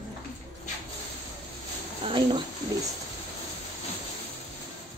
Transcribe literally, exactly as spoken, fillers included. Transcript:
Ay, no, listo.